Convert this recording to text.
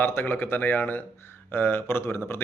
വാർത്തകളൊക്കെ തന്നെയാണ് പുറത്തു വരുന്നത്.